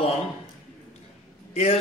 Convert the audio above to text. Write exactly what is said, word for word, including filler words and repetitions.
Is.